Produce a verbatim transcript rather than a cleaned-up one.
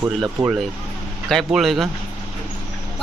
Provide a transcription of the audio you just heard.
पोरीला पोळलंय. काय पोळलंय का?